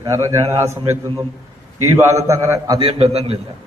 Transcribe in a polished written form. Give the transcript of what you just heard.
കാരണം ഞാൻ ആ സമയത്തൊന്നും ഈ ഭാഗത്ത് അങ്ങനെ അധികം ബന്ധങ്ങളില്ല.